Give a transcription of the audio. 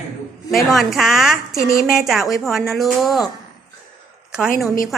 ใบหม่อนคะ ทีนี้แม่จ๋าอวยพรนะลูก ขอให้หนูมีความ